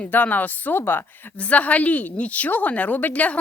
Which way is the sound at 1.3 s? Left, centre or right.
Left.